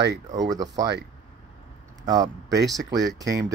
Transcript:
Over the fight. Basically, it came